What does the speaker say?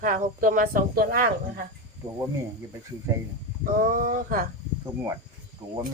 ค่ะหกตัวมาสองตัวล่างนะคะ ตัวว่ามีอย่าไปซื้อใส่ อ๋อค่ะ ทุกงวดตัวว่า